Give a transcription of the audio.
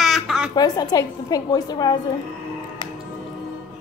First, I take the pink moisturizer.